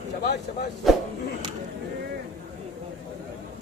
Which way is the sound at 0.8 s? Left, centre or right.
Centre.